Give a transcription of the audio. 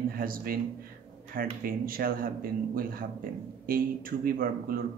Has been, had been, shall have been, will have been, এই two B ভার্বগুলোর।